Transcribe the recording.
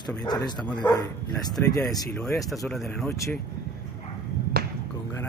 Mientras estamos desde la Estrella de Siloé a estas horas de la noche, con ganas.